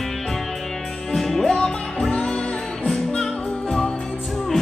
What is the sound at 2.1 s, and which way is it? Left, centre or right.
Music, left.